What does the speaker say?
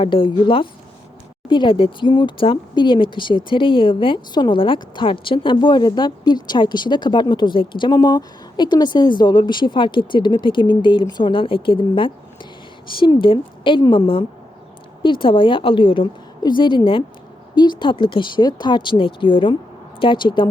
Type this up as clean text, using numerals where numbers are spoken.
Bardağı yulaf, 1 adet yumurta, 1 yemek kaşığı tereyağı ve son olarak tarçın. Bu arada 1 çay kaşığı da kabartma tozu ekleyeceğim ama eklemeseniz de olur. Bir şey fark ettirdi mi pek emin değilim. Sonradan ekledim ben. Şimdi elmamı bir tavaya alıyorum. Üzerine 1 tatlı kaşığı tarçın ekliyorum. Gerçekten.